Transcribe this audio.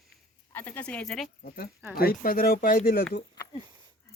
आता कसं घ्यायचं रे? आता आई पदराव पाय दिला तू.